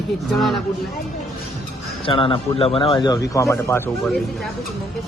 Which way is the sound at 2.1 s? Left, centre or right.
Centre.